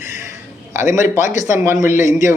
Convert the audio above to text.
அதே மாதிரி பாகிஸ்தான் வான்வெளியில் இந்தியா.